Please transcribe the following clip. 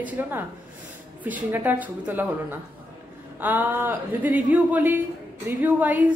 ছিল না, ফিশ ফিঙ্গারটা আর ছবি তোলা হলো না। যদি রিভিউ বলি, রিভিউ ওয়াইজ।